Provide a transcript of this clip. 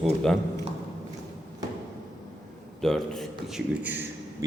Buradan 4, 2, 3,